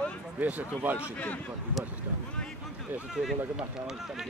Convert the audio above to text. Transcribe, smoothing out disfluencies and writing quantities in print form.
Wer ist der Kowalczyk denn? Ich weiß es gar nicht. Erste Tor soll er gemacht haben, ich kann nicht.